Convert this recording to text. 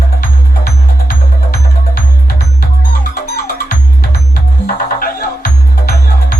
(no speech)